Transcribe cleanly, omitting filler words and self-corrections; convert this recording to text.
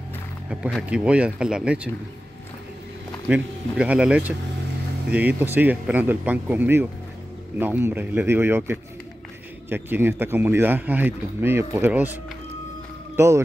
Pues aquí voy a dejar la leche. Miren, voy a dejar la leche. Y Dieguito sigue esperando el pan conmigo. No, hombre, le digo yo que aquí en esta comunidad, ay, Dios mío, poderoso. Todo.